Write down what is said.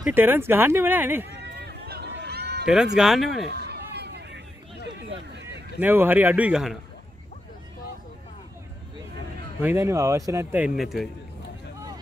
මේ ටෙරන්ස් ගහන්නෙම නෑ නේ. ටෙරන්ස් ගහන්නෙම නෑ. නෑ ඌ හරි අඩුයි ගහනවා. මං හිතන්නේ අවශ්‍ය නැත්තම් එන්නේ නැතුව ඇති.